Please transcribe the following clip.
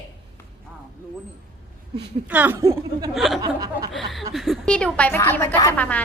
อ้าวรู้นี่ ที่ดูไปเมื่อกี้มันก็จะประมาณ